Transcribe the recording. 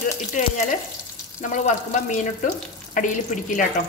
ഇട്ട് കഴിഞ്ഞാൽ നമ്മൾ വറുക്കുമ്പോൾ മീനിട്ടും അടിയിൽ പിടിക്കില്ല കേട്ടോ.